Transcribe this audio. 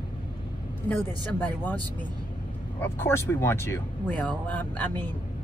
Know that somebody wants me. Of course we want you. Well, I mean,